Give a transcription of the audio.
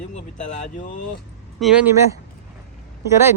ยังบ่เป็นตลาดอยู่ นี่ไหม นี่ไหม นี่ก็ได้